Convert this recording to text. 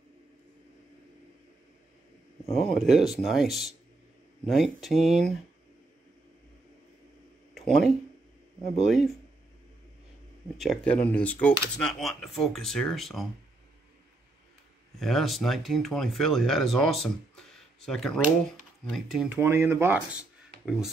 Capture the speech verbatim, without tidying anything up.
Oh, it is nice. nineteen twenty, I believe. Let me check that under the scope. It's not wanting to focus here, so. Yes, nineteen twenty Philly. That is awesome. Second roll, nineteen twenty in the box. We will